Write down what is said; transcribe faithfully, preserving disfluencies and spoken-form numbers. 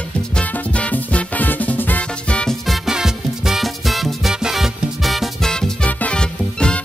(no speech)